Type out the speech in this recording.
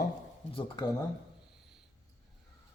Zatkana.